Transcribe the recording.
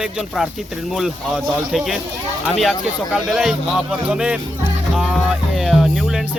একজন প্রার্থী তৃণমূল দল থেকে। আমি আজকে সকালবেলায় প্রথমে নিউল্যান্ডসে।